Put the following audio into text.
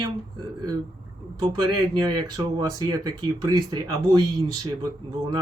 Попередньо, якщо у вас є такий пристрій або інший, бо у нас.